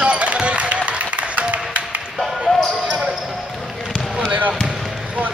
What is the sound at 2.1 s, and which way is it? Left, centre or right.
Basketball bounce, centre.